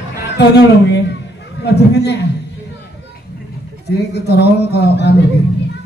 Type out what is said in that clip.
Tono lho nggih. Aja ngenyek. Sini cara kalau anu iki.